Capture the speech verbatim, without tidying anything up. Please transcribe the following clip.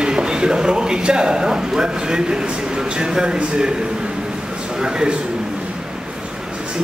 Y que nos provoque hinchada, ¿no? Igual yo en el ciento ochenta hice el, el personaje es un asesino.